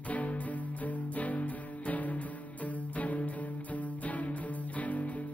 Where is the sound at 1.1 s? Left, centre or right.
Left.